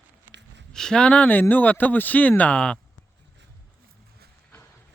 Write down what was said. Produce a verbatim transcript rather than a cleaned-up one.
희한하네. 누가 덮어 씌웠나?